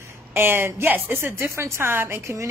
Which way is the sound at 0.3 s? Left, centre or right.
Right.